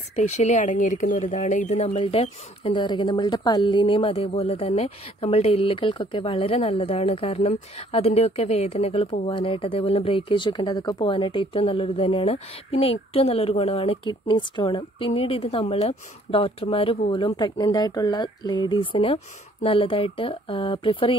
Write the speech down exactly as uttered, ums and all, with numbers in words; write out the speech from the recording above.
Specially അടങ്ങിയിരിക്കുന്ന ഒരു ഇതാണ്. ഇത് നമ്മളുടെ എന്താ പറയുക, നമ്മളുടെ പല്ലിനെയും അതേപോലെ തന്നെ നമ്മളുടെ എല്ലുകൾക്കൊക്കെ വളരെ നല്ലതാണ്. കാരണം അതിൻ്റെയൊക്കെ വേദനകൾ പോകാനായിട്ട്, അതേപോലെ ബ്രേക്കേജ് ഒക്കെ ഉണ്ട്, അതൊക്കെ പോകാനായിട്ട് ഏറ്റവും നല്ലൊരു തന്നെയാണ്. പിന്നെ ഏറ്റവും നല്ലൊരു ഗുണമാണ് കിഡ്നി സ്റ്റോൺ. പിന്നീട് ഇത് നമ്മൾ ഡോക്ടർമാർ പോലും പ്രഗ്നൻ്റ് ആയിട്ടുള്ള ലേഡീസിന് നല്ലതായിട്ട് പ്രിഫർ.